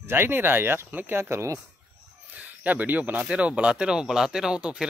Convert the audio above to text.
जा ही नहीं रहा है यार, मैं क्या करूं? क्या वीडियो बनाते रहो, बढ़ाते रहो, बढ़ाते रहो तो फिर।